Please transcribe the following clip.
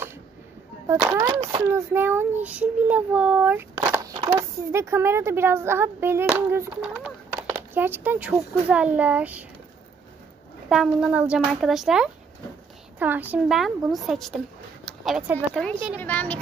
Bakar mısınız? Neon yeşil bile var. Ya sizde kamerada biraz daha belirgin gözükmüyor ama gerçekten çok güzeller. Ben bundan alacağım arkadaşlar. Tamam, şimdi ben bunu seçtim. Evet, hadi bakalım gidelim. Şimdi ben bir